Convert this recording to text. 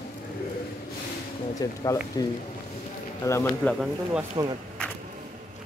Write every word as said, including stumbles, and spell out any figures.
Nah, jadi kalau di halaman belakang itu luas banget.